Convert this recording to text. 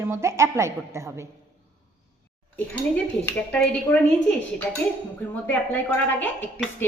মধ্যে অ্যাপ্লাই করতে হবে। এখানে যে ফেস প্যাকটা রেডি করে নিয়েছি সেটাকে মুখের মধ্যে অ্যাপ্লাই করার আগে একটি স্টেপ।